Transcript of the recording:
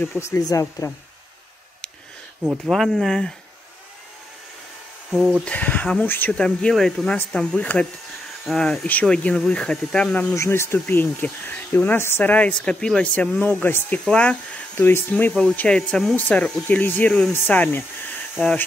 Послезавтра. Вот ванная. Вот. А муж что там делает? У нас там выход, еще один выход. И там нам нужны ступеньки. И у нас в сарае скопилось много стекла. То есть мы, получается, мусор утилизируем сами.